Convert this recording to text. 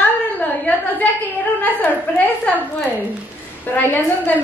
Ábrelo. Yo, o sea que era una sorpresa, pues. Pero ahí andan de